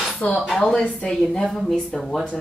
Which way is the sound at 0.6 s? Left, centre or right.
Centre.